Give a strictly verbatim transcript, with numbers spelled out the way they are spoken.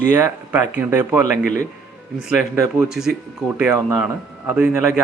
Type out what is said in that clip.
വലിയ പാക്കിംഗ് ടേപ്പോ അല്ലെങ്കിൽ ഇൻസുലേഷൻ ടേപ്പോ വെച്ച് കോട്ട് ചെയ്യാവുന്നതാണ്. അത് കഴിഞ്ഞാൽ.